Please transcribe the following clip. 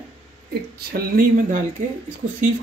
एक छलनी में डाल के इसको सीव।